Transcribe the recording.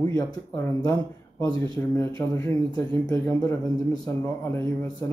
Bu yaptıklarından vazgeçirmeye çalışır. Nitekim Peygamber Efendimiz sallallahu aleyhi ve sellem.